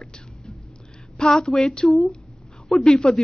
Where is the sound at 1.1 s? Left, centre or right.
Centre.